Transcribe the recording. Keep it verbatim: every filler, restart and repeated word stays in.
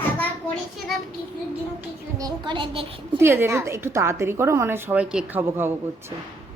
আবার করেছিলাম কিছুদিন কিছুদিন করে দেখেছি। ঠিক আছে, একটু একটু তাড়াতাড়ি করো, মানে সবাই কেক খাবো খাবো করছে।